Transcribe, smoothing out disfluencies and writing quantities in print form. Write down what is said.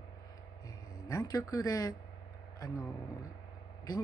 南極で、